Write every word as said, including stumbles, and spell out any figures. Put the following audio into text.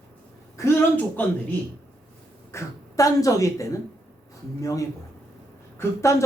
그런 조건들이 극단적일 때는 분명해 보여. 극단적.